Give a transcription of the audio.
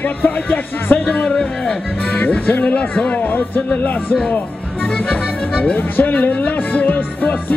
Batalla, sí señor. Échenle lazo, échenle lazo. Échenle lazo, esto así.